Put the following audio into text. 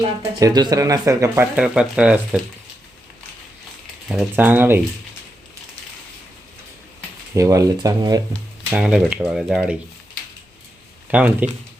ते दुसरं नसतात का, पातळ पातळ असतात. अरे चांगलं आहे हे वालं, चांगलं चांगलं भेटलं बघा, जाड आहे. काय म्हणते?